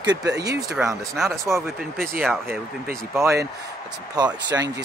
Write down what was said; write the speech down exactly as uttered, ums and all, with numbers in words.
Good bit of used around us now. That's why we've been busy out here. We've been busy buying, had some part exchanges.